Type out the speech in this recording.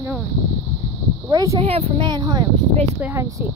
Raise your hand for manhunt, which is basically hide and seek.